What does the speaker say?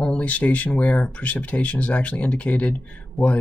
Only station where precipitation is actually indicated was